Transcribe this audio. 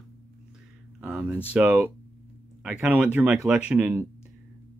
And so I kind of went through my collection and